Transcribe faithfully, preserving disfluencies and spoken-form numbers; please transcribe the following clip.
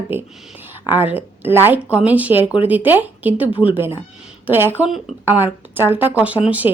আর like, comment, share করে দিতে কিন্তু ভুলবে না। তো এখন আমার চালটা কষানো শেষ।